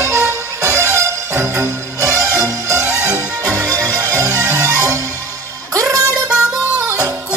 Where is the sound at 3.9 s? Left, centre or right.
Right.